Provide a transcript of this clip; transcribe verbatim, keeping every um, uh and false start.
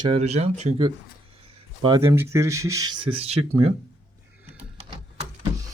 Çağıracağım çünkü bademcikleri şiş, sesi çıkmıyor.